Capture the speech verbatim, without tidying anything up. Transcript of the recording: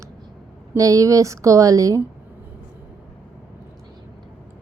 నెయ్యి వేసుకోవాలి.